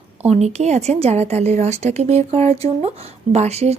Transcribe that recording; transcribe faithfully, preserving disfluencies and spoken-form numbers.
অনেকেই আছেন যারা তালের রসটাকে বের করার জন্য বাঁশের।